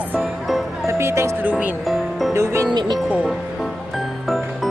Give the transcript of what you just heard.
Tapi thanks to the wind. The wind made me cold.